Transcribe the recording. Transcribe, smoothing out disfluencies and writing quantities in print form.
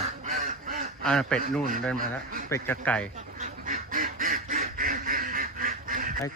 เป็ดนู่นเดินมาแล้ว เป็ดกับไก่ ไป